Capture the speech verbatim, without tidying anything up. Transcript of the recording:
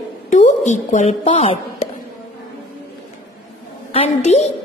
two equal part. And the